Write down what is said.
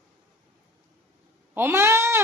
ওমা!